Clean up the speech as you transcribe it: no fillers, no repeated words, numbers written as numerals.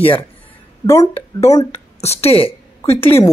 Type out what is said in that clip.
Here. Don't stay, quickly move.